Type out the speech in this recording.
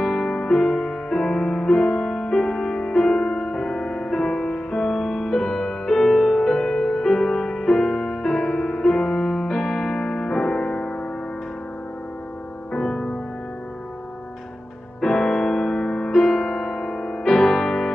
(no speech)